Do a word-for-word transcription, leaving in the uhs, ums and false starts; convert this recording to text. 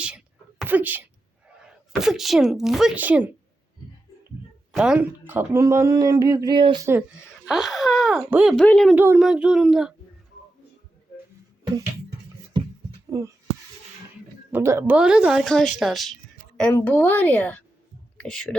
Fiction. Fiction. Fiction. Lan kaplumbağanın en büyük rüyası. Aa, bu böyle mi doğurmak zorunda? Bu da bu arada arkadaşlar, yani bu var ya şurada.